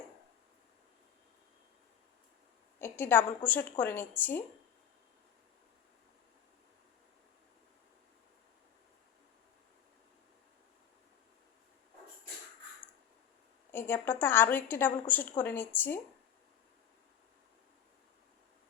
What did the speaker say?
একটি double crochet করে নিচ্ছি। এই গ্যাপটাতে আরও একটি ডাবল ক্রোশেট করে নিচ্ছি।